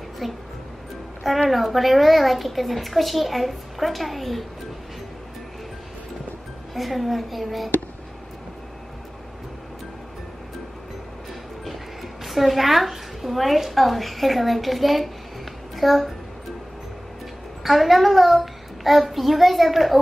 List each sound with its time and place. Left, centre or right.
0.2 s a child's voice: centre
1.5 s a child's voice: centre
6.7 s a child's voice: centre
11.6 s a woman's voice: centre
17.6 s a child's voice: centre